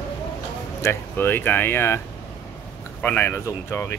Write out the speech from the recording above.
Đây, với cái con này nó dùng cho cái.